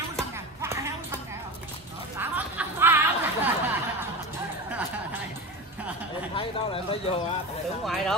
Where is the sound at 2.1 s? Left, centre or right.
Centre.